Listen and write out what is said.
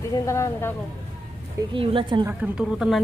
Di sini tenan kamu. Iki Yuna jan ra gelem turu tenan.